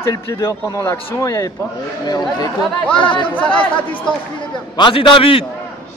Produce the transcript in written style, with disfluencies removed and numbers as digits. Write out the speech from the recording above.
Le pied dehors pendant l'action, il n'y avait pas. Mais en Greco. Voilà, comme ça reste à distance, il est bien. Vas-y David.